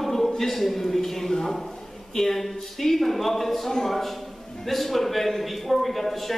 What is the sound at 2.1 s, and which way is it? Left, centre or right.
A man's voice, centre.